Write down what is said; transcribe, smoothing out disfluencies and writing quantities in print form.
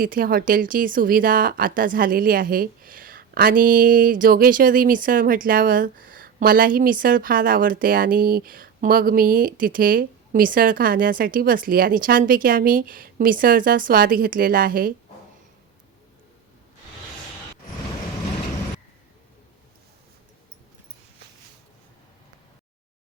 तिथे हॉटेलची सुविधा आता झालेली आहे. आणि जोगेश्वरी मिसळ म्हटल्यावर मलाही मिसळ फार आवडते आणि मग मी तिथे मिसळ खाण्यासाठी बसली आणि छानपैकी आम्ही मिसळचा स्वाद घेतलेला आहे.